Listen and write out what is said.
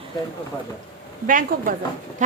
Bangkok বাজার।